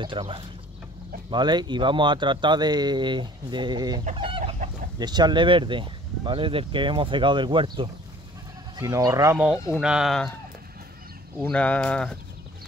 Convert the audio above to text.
Trama, ¿vale? Y vamos a tratar de echarle verde, ¿vale? Del que hemos segado del huerto. Si nos ahorramos una